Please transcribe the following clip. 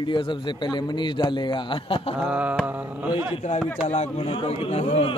Video सबसे पहले मनीष डालेगा। कोई कितना भी चालाक बने, कोई कितना।